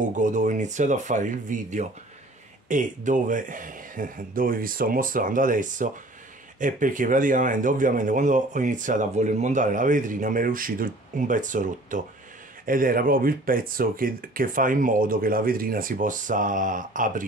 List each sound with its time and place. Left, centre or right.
0.0 s speech: right